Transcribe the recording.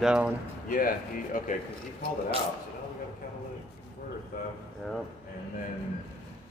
Down. Yeah, because he called it out. So now we got a catalytic converter theft. Yeah. And then.